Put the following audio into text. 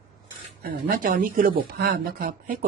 หน้าจอนี้คือระบบภาพนะครับ ให้กด